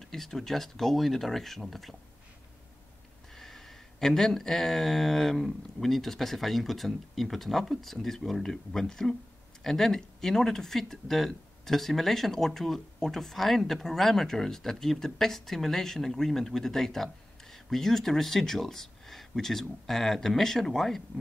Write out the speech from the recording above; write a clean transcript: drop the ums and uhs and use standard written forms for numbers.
is to just go in the direction of the flow. And then we need to specify inputs and outputs, and this we already went through. And then in order to fit the simulation or to find the parameters that give the best simulation agreement with the data, we use the residuals, which is the measured y.